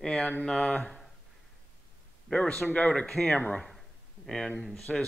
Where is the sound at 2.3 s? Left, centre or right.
Centre.